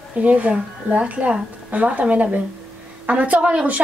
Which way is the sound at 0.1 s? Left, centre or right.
Right.